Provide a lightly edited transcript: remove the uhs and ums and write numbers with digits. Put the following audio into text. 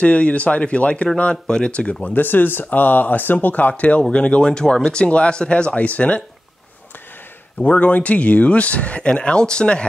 Till you decide if you like it or not, but it's a good one. This is a simple cocktail. We're going to go into our mixing glass that has ice in it. We're going to use 1.5 ounces.